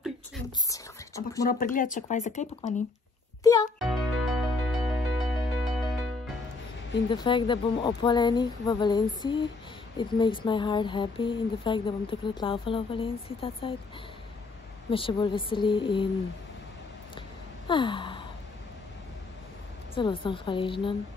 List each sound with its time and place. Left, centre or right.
0.7 s a sound: centre
1.5 s speech: left
3.8 s music: centre
7.1 s speech: centre
14.9 s speech: centre
17.6 s gasp: centre
19.9 s speech: centre